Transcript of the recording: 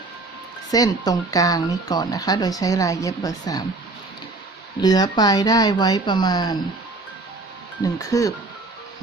เส้นตรงกลางนี้ก่อนนะคะ โดยใช้ลายเย็บเบอร์3เหลือปลายได้ไว้ประมาณ1 คืบ